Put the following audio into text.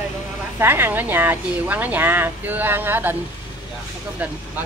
Sáng ăn ở nhà, chiều ăn ở nhà, trưa ăn ở đình. Ăn cơm đình.